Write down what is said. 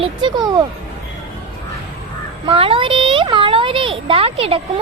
വിളിച്ചു കൂവും, മാളോരേ മാളോരേ, ദാ കിടക്കുമോ.